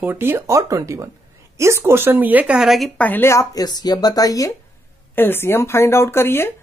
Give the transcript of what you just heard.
14 और 21। इस क्वेश्चन में यह कह रहा है कि पहले आप HCF बताइए, LCM find out करिए।